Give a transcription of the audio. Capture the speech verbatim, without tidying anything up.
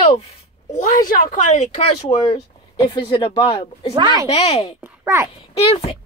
Why is y'all calling it curse words if it's in the Bible? It's right. not bad. Right. If.